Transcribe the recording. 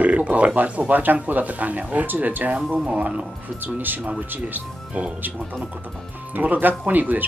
僕はおばあちゃん子だったからね、お家で全部もう普通に島口でしたよ。地元の言葉。ところが学校に行くでしょ。